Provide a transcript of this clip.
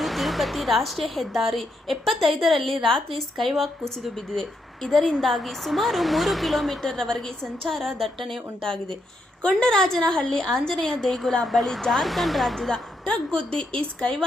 ತಿರುಪತಿ ರಾಷ್ಟ್ರೀಯ ಹೆದ್ದಾರಿ 75ರಲ್ಲಿ ರಾತ್ರಿ ಸ್ಕೈವಾಕ್ ಕುಸಿದು ಬಿದ್ದಿದೆ. ಇದರಿಂದಾಗಿ ಸುಮಾರು 3 ಕಿಲೋಮೀಟರ್ವರೆಗೆ ಸಂಚಾರ ದಟ್ಟಣೆ ಉಂಟಾಗಿದೆ. ಕೊಂಡರಾಜನಹಳ್ಳಿ ಆಂಜನೇಯ ದೇಗುಲ ಬಳಿ ಜಾರ್ಖಂಡ್ ರಾಜ್ಯದ ಟ್ರಕ್ ಗುದ್ದಿ ಈ ಸ್ಕೈವಾಕ್.